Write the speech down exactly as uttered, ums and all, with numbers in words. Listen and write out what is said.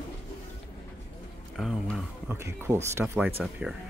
Oh, wow. Okay, cool. Stuff lights up here.